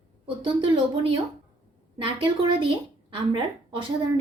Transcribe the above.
অত্যন্ত লোভনীয় নারকেল কোড়া দিয়ে আমড়ার অসাধারণ।